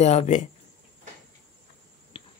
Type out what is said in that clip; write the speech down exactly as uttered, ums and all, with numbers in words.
হবে।